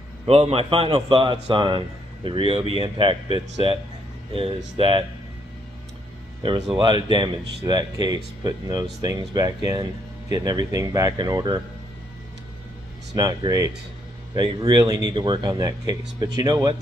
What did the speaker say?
Well, my final thoughts on the Ryobi impact bit set is that there was a lot of damage to that case, putting those things back in, getting everything back in order. It's not great. They really need to work on that case. But you know what?